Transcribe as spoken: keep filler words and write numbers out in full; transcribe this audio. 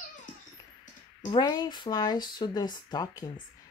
Rain flies to the stockings.